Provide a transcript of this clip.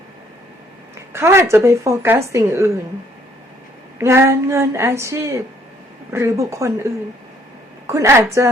เขาอาจจะไปโฟกัสสิ่งอื่น งานเงินอาชีพ หรือบุคคลอื่น คุณอาจจะ